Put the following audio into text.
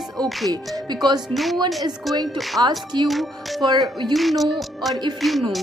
Okay, because no one is going to ask you for you know or if you know.